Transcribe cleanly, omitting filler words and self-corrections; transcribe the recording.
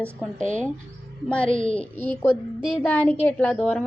చేసుకుంటే మరి ఈ కొద్ది దానికి ఇట్లా దూరం.